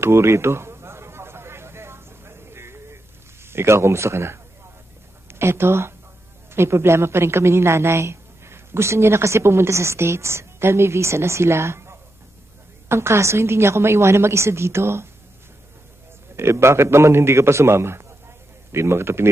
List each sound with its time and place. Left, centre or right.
0.0 s a sound: right
3.4 s a woman's voice: right
16.3 s a woman's voice: right